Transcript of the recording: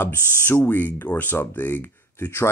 I'm suing or something to try